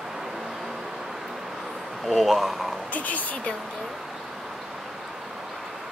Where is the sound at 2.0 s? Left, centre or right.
Centre.